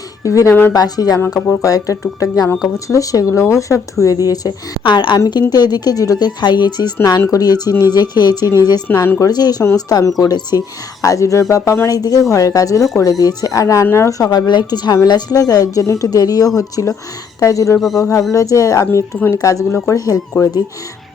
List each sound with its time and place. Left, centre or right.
0.2 s speech: left
0.7 s speech: left
4.8 s a woman's voice: left
5.3 s speech: left
7.3 s speech: left
8.9 s speech: left
9.3 s speech: left
11.0 s speech: left
11.9 s speech: left
17.7 s speech: centre
18.1 s speech: left